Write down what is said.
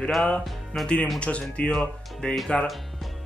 No tiene mucho sentido dedicar